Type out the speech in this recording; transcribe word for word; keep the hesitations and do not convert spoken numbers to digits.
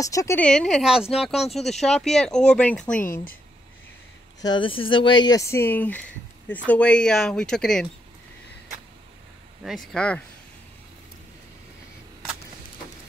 Just took it in. It has not gone through the shop yet or been cleaned. So this is the way you're seeing, this is the way uh, we took it in. Nice car.